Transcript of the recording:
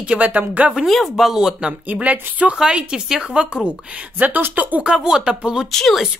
В этом говне в болотном и, блядь, все хаете всех вокруг. За то, что у кого-то получилось.